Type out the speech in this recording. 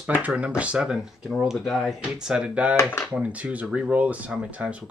Spectra number 7. Gonna roll the die, 8-sided die. 1 and 2 is a re-roll. This is how many times we'll